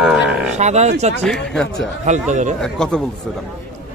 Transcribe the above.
7,000 চাচ্ছি। আচ্ছা। হালকা ধরে। কত বলতেছে দাম?